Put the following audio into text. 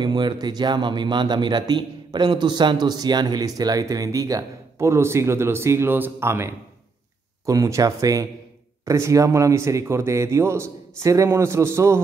Mi muerte, llámame y mándame ir a ti, para que tus santos y ángeles te alabe y te bendiga por los siglos de los siglos. Amén. Con mucha fe, recibamos la misericordia de Dios, cerremos nuestros ojos.